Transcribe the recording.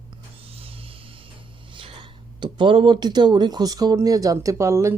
তো পরবর্তীতে উনি খোঁজখবর নিয়ে জানতে পারলেন।